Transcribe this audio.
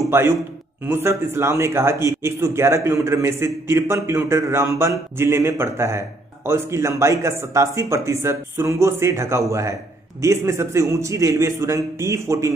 उपायुक्त मुशर्रत इस्लाम ने कहा कि 111 किलोमीटर में से 53 किलोमीटर रामबन जिले में पड़ता है और इसकी लंबाई का 87% सुरंगों से ढका हुआ है। देश में सबसे ऊंची रेलवे सुरंग T-49